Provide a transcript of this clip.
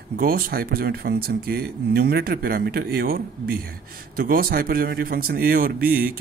Gauss hypergeometric function के numerator parameter ए और B है। तो Gauss hypergeometric function ए और बी।